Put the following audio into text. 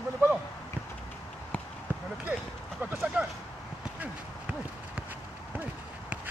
Le ballon. Dans le pied. Encore deux chacun. Une, oui, oui.